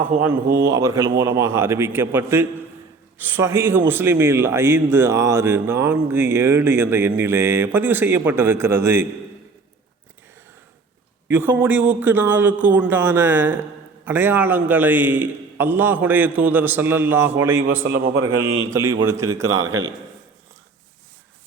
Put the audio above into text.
அன்ஹு அவர்கள் மூலமாக அறிவிக்கப்பட்டு ஸஹீஹ் முஸ்லிமில் 5647 என்ற எண்ணிலே பதிவு செய்யப்பட்டிருக்கிறது. யுகமுடிவுக்கு நாளுக்கு உண்டான அடையாளங்களை அல்லாஹுடைய தூதர் ஸல்லல்லாஹு அலைஹி வஸல்லம் அவர்கள் தெளிவுபடுத்தியிருக்கிறார்கள்.